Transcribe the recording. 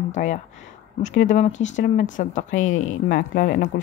ضايع. المشكلة دابا ما كاينش حتى لما تصدقي الماكلة لأن كل.